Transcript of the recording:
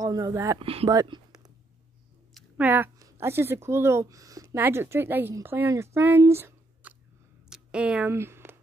All know that, but yeah, that's just a cool little magic trick that you can play on your friends. And